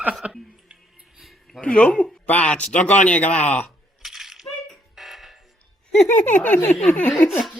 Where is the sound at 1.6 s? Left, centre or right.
Left.